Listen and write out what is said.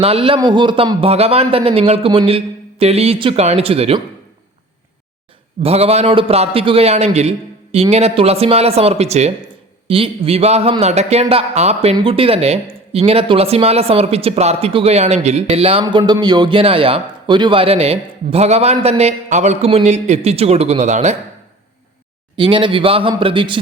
നല്ല മുഹൂർത്തം ഭഗവാൻ തന്നെ നിങ്ങൾക്ക് മുന്നിൽ തെളിയിച്ചു കാണിച്ചു തരും. ഭഗവാനോട് പ്രാർത്ഥിക്കുകയാണെങ്കിൽ ഇങ്ങനെ തുളസിമാല സമർപ്പിച്ച് ഈ വിവാഹം നടക്കേണ്ട ആ പെൺകുട്ടി തന്നെ ഇങ്ങനെ തുളസിമാല സമർപ്പിച്ച് പ്രാർത്ഥിക്കുകയാണെങ്കിൽ എല്ലാം കൊണ്ടും യോഗ്യനായ ഒരു വരനെ ഭഗവാൻ തന്നെ അവൾക്ക് മുന്നിൽ എത്തിച്ചു കൊടുക്കുന്നതാണ്. ഇങ്ങനെ വിവാഹം.